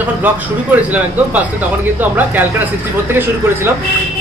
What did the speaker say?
যখন ব্লগ শুরু করেছিলাম একদম ফার্স্টে, তখন কিন্তু আমরা ক্যালকাটা 64 থেকে শুরু করেছিলাম।